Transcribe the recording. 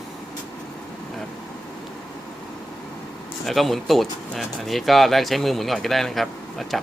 นะครับ แล้วก็หมุนตูดนะอันนี้ก็แรกใช้มือหมุนก่อนก็ได้นะครับแล้วจับ